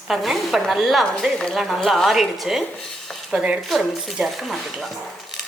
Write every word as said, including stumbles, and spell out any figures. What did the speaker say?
பாருங்க, இப்போ நல்லா வந்து இதெல்லாம் நல்லா ஆறிடுச்சு. இப்போ அதை எடுத்து ஒரு மிக்ஸி ஜாருக்கு மாற்றிக்கலாம்.